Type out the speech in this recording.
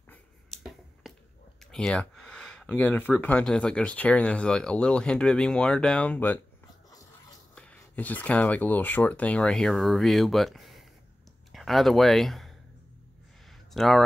Yeah, I'm getting a fruit punch, and it's like there's cherry, and there's like a little hint of it being watered down, but it's just kind of like a little short thing right here of a review. But either way, it's an alright.